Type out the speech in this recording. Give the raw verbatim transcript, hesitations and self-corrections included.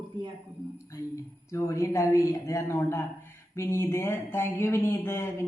പൂർത്തിയാക്കുന്നു. അയ്യ, ജോലി ഉണ്ടാവേ, അത് കാരണം കൊണ്ടാ. Vineeth, thank you Vineeth.